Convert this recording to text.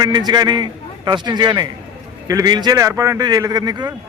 నుంచి కానీ ట్రస్ట్ నుంచి కానీ వీళ్ళు వీల్ చైర్లు ఏర్పాటు అంటే చేయలేదు కదా నీకు?